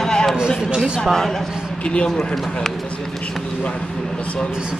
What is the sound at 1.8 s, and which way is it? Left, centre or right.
Speech, left.